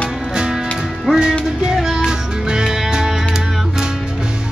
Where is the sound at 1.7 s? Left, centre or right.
Centre.